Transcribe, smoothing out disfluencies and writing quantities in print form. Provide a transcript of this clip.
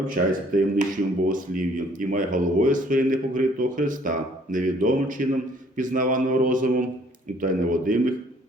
Навчайся таємничому богослів'ю і май головою своєю непокритого Христа, невідомим чином пізнаваного розумом у тайноводимих.